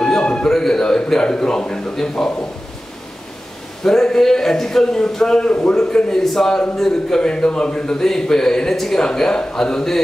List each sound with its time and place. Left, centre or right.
0.0 s a man's voice: centre
3.8 s a man's voice: centre